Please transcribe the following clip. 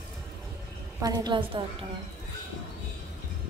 পানির গ্লাস দাও একটা আমার।